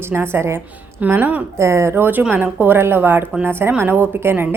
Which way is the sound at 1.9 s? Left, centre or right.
Right.